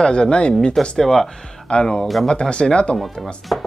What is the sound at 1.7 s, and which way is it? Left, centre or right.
Speech, left.